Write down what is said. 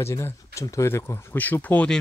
까지는 좀 둬야 될 거. 그 슈퍼오딘.